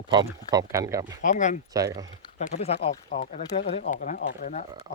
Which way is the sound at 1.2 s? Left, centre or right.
Left.